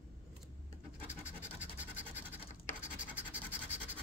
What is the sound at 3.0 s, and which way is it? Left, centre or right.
Scratch, centre.